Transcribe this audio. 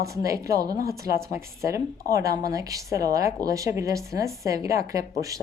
Altında ekli olduğunu hatırlatmak isterim. Oradan bana kişisel olarak ulaşabilirsiniz sevgili akrep burçları.